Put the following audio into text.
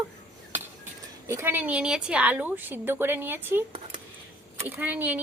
এখানে নিয়ে নিয়েছি আলু, সিদ্ধ করে নিয়েছি। এখানে নিয়ে